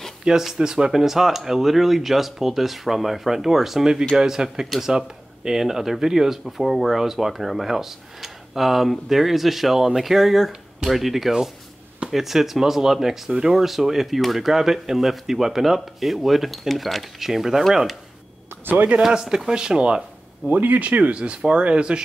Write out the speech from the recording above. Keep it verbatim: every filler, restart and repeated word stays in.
Yes, this weapon is hot. I literally just pulled this from my front door. Some of you guys have picked this up in other videos before where I was walking around my house. Um, there is a shell on the carrier ready to go. It sits muzzle up next to the door, so if you were to grab it and lift the weapon up, it would in fact chamber that round. So I get asked the question a lot, what do you choose as far as a